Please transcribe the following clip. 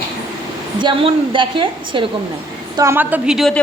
যেমন দেখে সেরকম নেয়। তো আমার তো ভিডিওতে।